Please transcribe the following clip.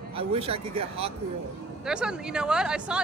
I wish I could get Hakuro. There's one, you know what? I saw